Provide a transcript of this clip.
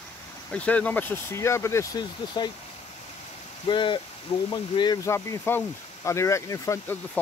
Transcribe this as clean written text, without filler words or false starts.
I said not much to see here, but this is the site where Roman graves have been found, and they reckon in front of the